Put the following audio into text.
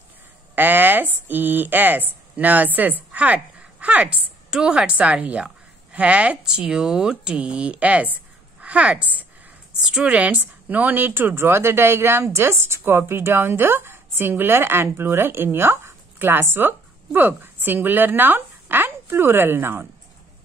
S-E-S, nurses. Hut, huts. Two huts are here. H-U-T-S, huts. Students, no need to draw the diagram. Just copy down the singular and plural in your classwork book. Singular noun and plural noun.